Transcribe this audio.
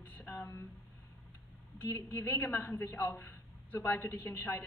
Die Wege machen sich auf, sobald du dich entscheidest.